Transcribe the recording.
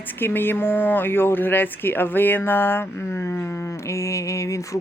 Ми їмо йогурт грецький Авина, і він.